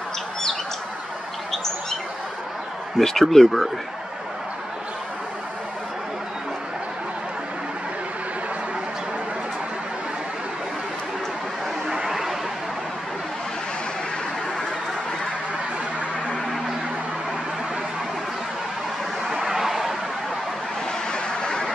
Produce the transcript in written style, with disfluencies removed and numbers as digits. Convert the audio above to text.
Mr. Bluebird.